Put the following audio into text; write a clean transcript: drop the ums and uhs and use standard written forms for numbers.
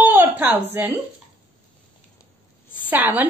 4700.